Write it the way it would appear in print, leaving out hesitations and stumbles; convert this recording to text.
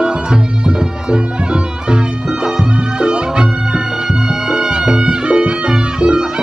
(no speech)